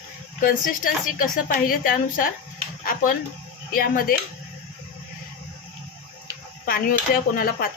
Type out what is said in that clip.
Consistency कसं पाहिजे त्यानुसार आपण यामध्ये पाणी ओतूया. कोणाला पातळ.